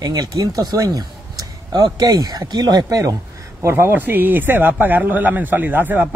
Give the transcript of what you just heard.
En el quinto sueño. Ok, aquí los espero. Por favor, sí, se va a pagar lo de la mensualidad, se va a pagar.